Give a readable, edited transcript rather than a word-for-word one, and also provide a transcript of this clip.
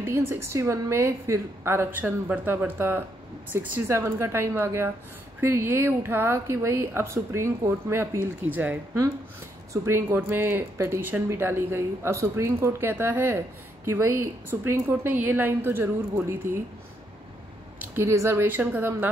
1961 में फिर आरक्षण बढ़ता बढ़ता 67 का टाइम आ गया। फिर ये उठा कि भाई अब सुप्रीम कोर्ट में अपील की जाए। सुप्रीम कोर्ट में पिटीशन भी डाली गई। अब सुप्रीम कोर्ट कहता है कि भाई, सुप्रीम कोर्ट ने ये लाइन तो ज़रूर बोली थी कि रिजर्वेशन ख़त्म ना।